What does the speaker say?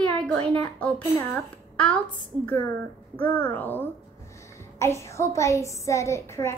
We are going to open up Altgirl. I hope I said it correctly.